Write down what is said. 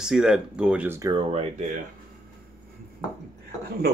See that gorgeous girl right there? I don't know.